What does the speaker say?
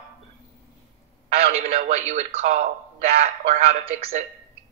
I don't even know what you would call that or how to fix it.